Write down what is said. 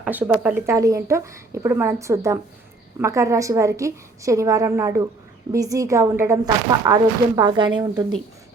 అశుభ ఫలితాలు ఏంటో ఇప్పుడు మనం చూద్దాం. మకర రాశి వారికి శనివారం నాడు బిజీగా ఉండడం తప్ప ఆరోగ్యం బాగానే ఉంటుంది.